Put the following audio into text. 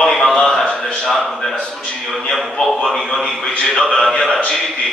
Molim Allaha dželle šanuhu da nas učini od njemu pokornih, oni koji će dobra djela činiti.